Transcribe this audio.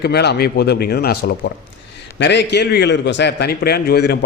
மேலே அமைய போகுது அப்படிங்கிறது நான் சொல்ல போகிறேன். நிறைய கேள்விகள் இருக்கும் சார், தனிப்படையான ஜோதிடம்.